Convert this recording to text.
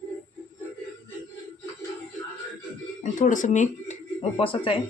आणि थोडंसं मीठ, उपवासाचं आहे.